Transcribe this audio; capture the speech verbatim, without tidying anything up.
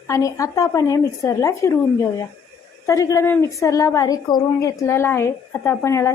आणि आता आपण हे मिक्सरला फिरवून घेऊया. तर इकडे मी मिक्सरला बारीक करून घेतलेलं आहे. आता आपण ह्याला.